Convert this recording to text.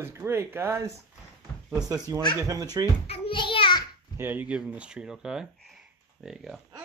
It's great, guys. Little sis, you want to give him the treat? Yeah. Yeah, you give him this treat, okay? There you go.